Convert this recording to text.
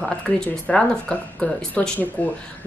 Открытию ресторанов как к источнику